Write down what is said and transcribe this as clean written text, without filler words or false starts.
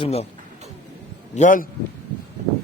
Gel.